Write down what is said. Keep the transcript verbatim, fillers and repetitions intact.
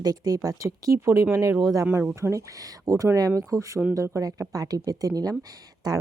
দেখতেই পাচ্ছ কি পরিমাণে রোদ আমার উঠোনে। উঠোনে আমি খুব সুন্দর করে একটা পাটি পেতে নিলাম। তার।